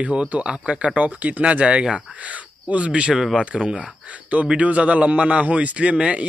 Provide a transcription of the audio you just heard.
हो तो आपका कट ऑफ कितना जाएगा उस विषय पे बात करूंगा। तो वीडियो ज़्यादा लंबा ना हो इसलिए मैं।